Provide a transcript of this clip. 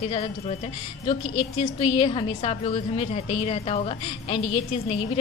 ज़्यादा ज़रूरत है, जो कि एक चीज़ तो ये हमेशा आप लोगों के घर में रहते ही रहता होगा, एंड ये चीज़ नहीं भी।